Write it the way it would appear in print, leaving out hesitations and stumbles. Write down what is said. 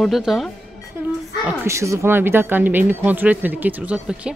Orada da Kırmızı. Akış hızı falan. Bir dakika annem, elini kontrol etmedik. Getir uzat bakayım.